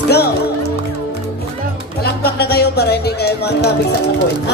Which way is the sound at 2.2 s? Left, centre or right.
Left.